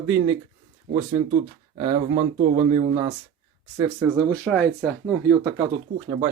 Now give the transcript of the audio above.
Холодильник, ось він тут вмонтований у нас. Все-все залишається. Ну, і отака тут кухня.